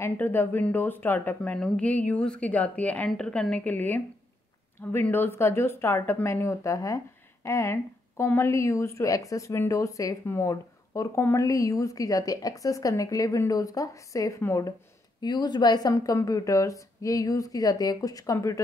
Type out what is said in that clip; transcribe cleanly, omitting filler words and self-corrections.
Enter the Windows startup menu, ये use की जाती है एंटर करने के लिए विंडोज़ का जो स्टार्टअप मेन्यू होता है। And commonly use to access Windows safe mode, और कॉमनली यूज़ की जाती है एक्सेस करने के लिए विंडोज़ का safe mode. Use by some computers, ये यूज़ की जाती है कुछ कंप्यूटर।